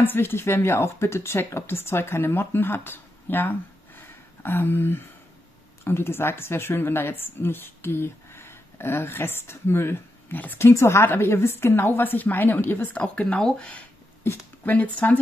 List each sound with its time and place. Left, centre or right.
0.0 s a woman's voice: left
10.7 s a woman's voice: left; by 13.8 s centre
14.2 s speech: left
14.6 s a woman's voice: centre